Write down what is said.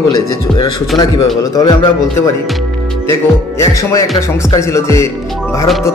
বলে যে এটা সূচনা কীভাবে হলো, তাহলে আমরা বলতে পারি, দেখো এক সময় একটা সংস্কার ছিল যে ভারত।